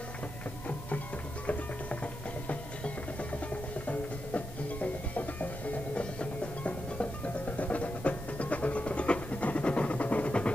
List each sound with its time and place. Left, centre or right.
0.7 s a sound: left
2.4 s music: left
5.9 s music: left
7.4 s music: left